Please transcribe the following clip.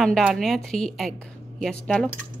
हम डाल रहे हैं 3 एग। यस डालो।